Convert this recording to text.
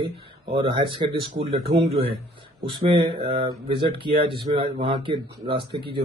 और higher secondary school लठूंग जो है उसमें विजिट किया, जिसमें वहाँ के रास्ते की जो।